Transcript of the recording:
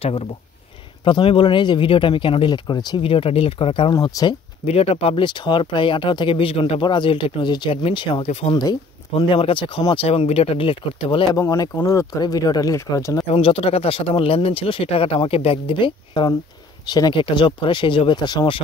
করব। প্রথমেই বলে নেই যে ভিডিওটা আমি কেন ডিলিট করেছি। ভিডিওটা ডিলিট করার কারণ হচ্ছে, ভিডিওটা পাবলিশড হওয়ার প্রায় 18 থেকে 20 ঘন্টা পর আজিজুল টেকনোলজির যে অ্যাডমিন, সে আমাকে ফোন দেয়। ফোন দিয়ে আমার কাছে ক্ষমা চায় এবং ভিডিওটা ডিলিট করতে বলে এবং অনেক অনুরোধ করে ভিডিওটা ডিলিট করার জন্য, এবং যত টাকা তার সাথে আমার লেনদেন ছিল সেই টাকাটা আমাকে ব্যাক দিবে, কারণ সে নাকি একটা জব করে, সেই জবে তার সমস্যা।